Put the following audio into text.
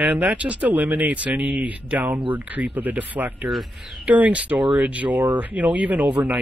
And that just eliminates any downward creep of the deflector during storage or, you know, even overnight.